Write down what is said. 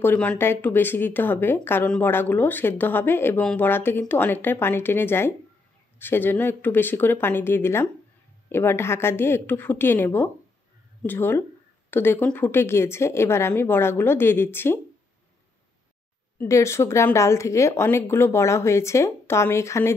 পরিমাণটা একটু বেশি দিতে হবে, কারণ বড়াগুলো সেদ্ধ হবে এবং বড়াতে কিন্তু অনেকটাই পানি টেনে যায়, সেজন্য একটু বেশি করে পানি দিয়ে দিলাম। এবার ঢাকা দিয়ে একটু ফুটিয়ে নেব ঝোল। তো দেখুন ফুটে গিয়েছে। এবার আমি বড়াগুলো দিয়ে দিচ্ছি। 150 গ্রাম ডাল থেকে অনেকগুলো বড়া হয়েছে। তো আমি এখানে